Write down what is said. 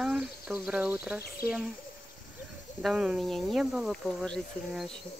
Доброе утро всем. Давно меня не было, по уважительной очень.